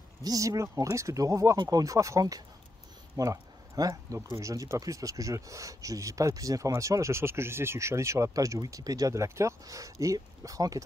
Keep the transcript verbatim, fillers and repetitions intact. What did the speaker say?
Visible. On risque de revoir encore une fois Franck. Voilà. Hein, donc euh, j'en dis pas plus parce que je n'ai pas plus d'informations. La seule chose que je sais, c'est que je suis allé sur la page de Wikipédia de l'acteur et Franck est